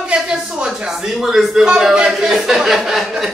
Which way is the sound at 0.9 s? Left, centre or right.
Centre.